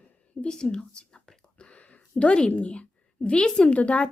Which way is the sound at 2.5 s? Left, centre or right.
Left.